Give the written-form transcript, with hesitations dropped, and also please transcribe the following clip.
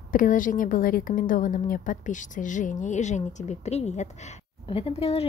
Приложение было рекомендовано мне подписчицей Женей. Женя, тебе привет! В этом приложении